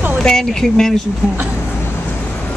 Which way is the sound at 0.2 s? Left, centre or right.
Centre.